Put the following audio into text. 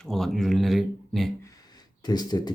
Olan ürünlerini test ettik.